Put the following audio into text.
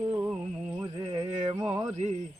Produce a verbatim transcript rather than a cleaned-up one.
মোৰে মৰি।